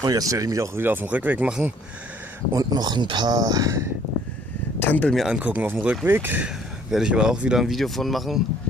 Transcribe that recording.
Und jetzt werde ich mich auch wieder auf den Rückweg machen und noch ein paar Tempel mir angucken auf dem Rückweg. Werde ich aber auch wieder ein Video von machen.